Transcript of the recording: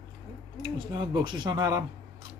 Usmanabad Bakshi Aram.